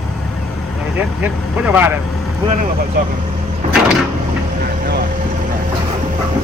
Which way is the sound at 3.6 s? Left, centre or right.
Right.